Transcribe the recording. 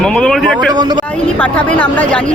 মমতা ব্যানার্জি একটা বাহিনী পাঠাবেন আমরা জানি।